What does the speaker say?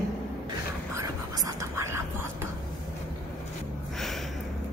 Ahora vamos a tomar la foto.